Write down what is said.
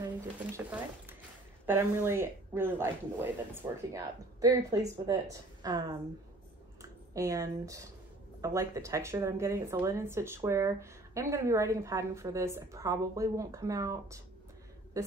I need to finish it by. But I'm really, really liking the way that it's working up. Very pleased with it. And I like the texture that I'm getting. It's a linen stitch square. I'm going to be writing a pattern for this. It probably won't come out this